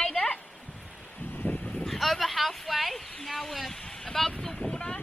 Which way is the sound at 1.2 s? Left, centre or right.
Left.